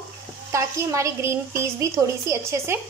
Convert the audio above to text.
ताकि हमारी green peas भी थोड़ी सी अच्छे से।